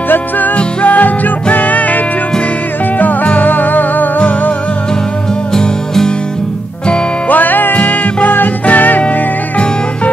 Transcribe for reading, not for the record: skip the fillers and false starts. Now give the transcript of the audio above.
That's the price you pay to be a star. Why am I standing?